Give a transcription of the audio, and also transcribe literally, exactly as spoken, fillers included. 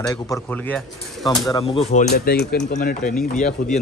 एक ऊपर खुल गया तो हम ज़रा मुँह को खोल लेते हैं, क्योंकि इनको मैंने ट्रेनिंग दिया खुद ही।